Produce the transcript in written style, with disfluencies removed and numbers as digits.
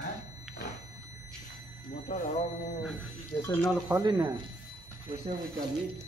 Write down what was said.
Motor हो, जैसे नल खोली ना, वैसे वो चली।